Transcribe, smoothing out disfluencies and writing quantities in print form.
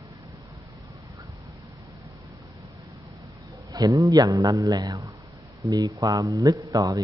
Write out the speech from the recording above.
เห็นอย่างนั้นแล้ว มีความนึกต่อไป